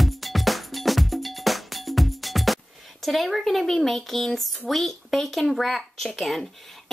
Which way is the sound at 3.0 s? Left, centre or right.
Centre.